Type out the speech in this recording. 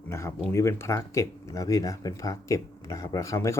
นะครับองค์นี้เป็นพระเก็บนะพี่นะเป็นพระเก็บนะครับราคาไม่ค่อย